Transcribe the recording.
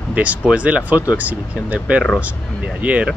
Después de la foto exhibición de perros de ayer,